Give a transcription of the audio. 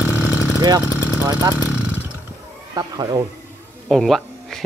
Ghê không? Rồi tắt. Tắt khỏi ồn. Ồn quá.